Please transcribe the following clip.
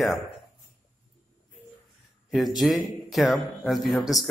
Cap. Here J cap, as we have discussed.